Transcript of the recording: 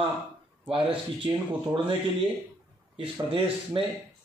Virus की chain को तोड़ने के लिए इस प्रदेश में।